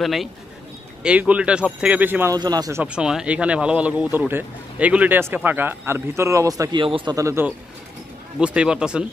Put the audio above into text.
নেই। এই গলিটা সব থেকে বেশি মানুষজন আসে সবসময়, এইখানে ভালো ভালো কবুতর উঠে। এই গলিটা আজকে ফাঁকা। আর ভিতরের অবস্থা কি অবস্থা তাহলে তো বুঝতেই পারতেছেন।